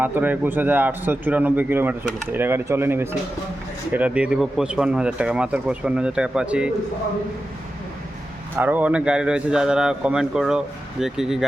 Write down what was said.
মাত্র 21,894 কিলোমিটার চলেছে। এটা গাড়ি চলেনি বেশি। এটা দিয়ে দেবো 55,000 টাকা, মাত্র 55,000 টাকা পাচ্ছি। আরও অনেক গাড়ি রয়েছে, যারা যারা কমেন্ট করো যে কী কী।